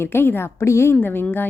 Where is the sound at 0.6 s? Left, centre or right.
Left.